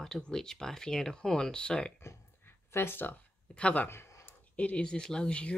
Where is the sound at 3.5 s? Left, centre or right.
Left.